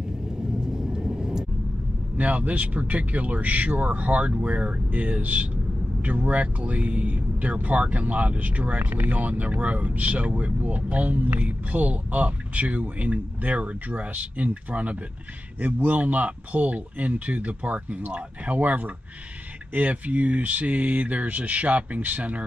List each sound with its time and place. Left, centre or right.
0.6 s vehicle: centre
2.1 s speech: right
9.2 s speech: right